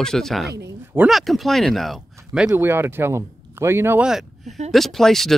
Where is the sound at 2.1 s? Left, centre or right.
Centre.